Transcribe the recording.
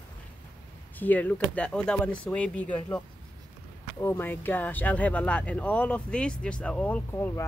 Here, look at that. Oh, that one is way bigger. Look. Oh my gosh, I'll have a lot. And all of these are all kohlrabi.